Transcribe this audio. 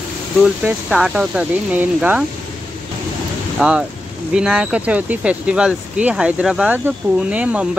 Dhoolpet start అవుతుంది మెయిన్గా వినాయక చవితి ఫెస్టివల్స్కి హైదరాబాద్, పూణే, ముంబై.